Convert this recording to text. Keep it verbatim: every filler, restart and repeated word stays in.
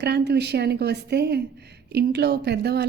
సంక్రాంతి విషయానికి వస్తే ఇంట్లో పెద్దవాళ్ళు.